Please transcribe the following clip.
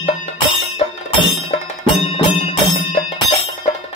(no speech)